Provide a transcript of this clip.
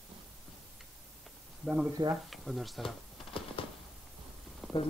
Μπαίνω δεξιά. Μπαίνω αριστερά. Παίζουμε.